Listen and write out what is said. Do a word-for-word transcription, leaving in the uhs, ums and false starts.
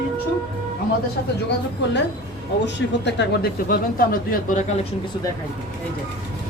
ইচ্ছুক আমাদের সাথে যোগাযোগ করলে অবশ্যই প্রত্যেকটা একবার দেখতে পারবেন। তো আমরা দুই হাত ভরা কালেকশন কিছু দেখাই দিই। এই যে।